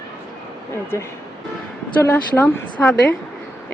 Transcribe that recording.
এই যে চলে আসলাম ছাদে।